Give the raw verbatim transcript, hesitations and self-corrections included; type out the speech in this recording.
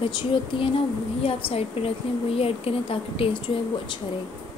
बची होती है ना, वही आप साइड पर रख लें, वही ऐड करें ताकि टेस्ट जो है वो अच्छा रहे।